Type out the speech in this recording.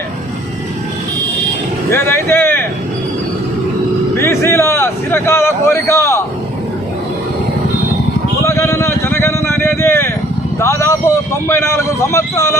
ఏదైతే బీసీల చిరకాల కోరిక కులగణన జనగణన అనేది దాదాపు 94 సంవత్సరాల.